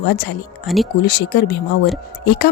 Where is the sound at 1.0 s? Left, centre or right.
Left.